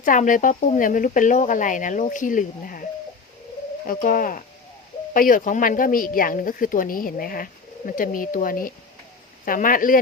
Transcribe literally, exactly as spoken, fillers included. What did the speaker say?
จำเลยป้าปุ้มเนี่ยไม่รู้เป็นโรคอะไรนะโรคขี้ลืมนะคะ แล้วก็ ประโยชน์ของมันก็มีอีกอย่างหนึ่งก็คือตัวนี้เห็นไหมคะ มันจะมีตัวนี้ สามารถเลื่อน